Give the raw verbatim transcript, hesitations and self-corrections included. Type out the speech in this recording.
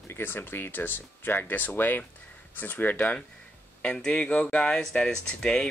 We can simply just drag this away since we are done. And there you go, guys. That is today.